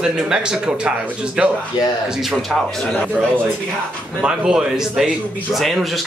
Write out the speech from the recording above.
The New Mexico tie, which is dope. Yeah. Because he's from Taos, you know, bro. Like, my boys, Zan was just